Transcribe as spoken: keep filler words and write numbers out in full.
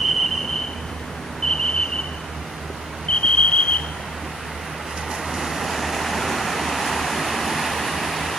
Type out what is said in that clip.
(no speech)